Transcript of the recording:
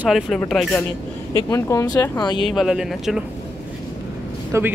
सारे flavour try कर लिए। एक मिनट, कौन सा है? हाँ, यही वाला लेना है। चलो तो अभी।